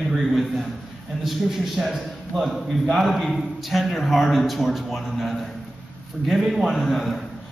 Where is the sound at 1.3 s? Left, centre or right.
Centre.